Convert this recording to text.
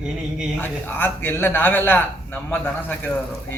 ಹಿಂಗೆ ಹೆಂಗಿದೆ? ಎಲ್ಲ ನಾವೆಲ್ಲ ನಮ್ಮ ದನ ಸಾಕಿರೋರು.